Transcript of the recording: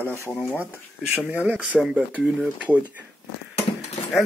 Telefonomat, és ami a legszembetűnőbb, hogy